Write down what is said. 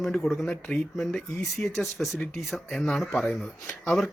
വേണ്ടി കൊടുക്കുന്ന treatment ECHS facilities എന്നാണ് പറയുന്നത്. അവർക്ക്.